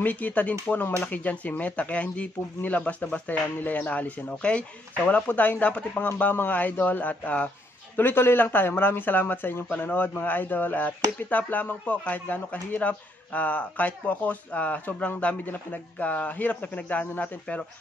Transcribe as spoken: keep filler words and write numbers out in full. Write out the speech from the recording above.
Kumikita din po ng malaki dyan si Meta, kaya hindi po nila basta-basta yan nila yan aalisin, okay? So wala po tayong dapat ipangamba, mga idol, at uh, tuloy-tuloy lang tayo. Maraming salamat sa inyong panonood, mga idol, at keep it up lamang po kahit gaano kahirap. Uh, kahit po ako, uh, sobrang dami din na pinaghirap uh, na pinagdaanan natin, pero